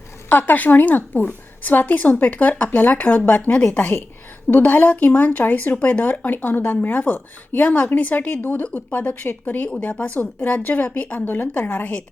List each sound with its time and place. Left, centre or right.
0.3 s a woman's voice: left